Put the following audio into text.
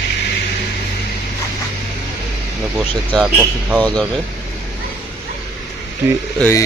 বসে চা কফি খাওয়া যাবে। এই।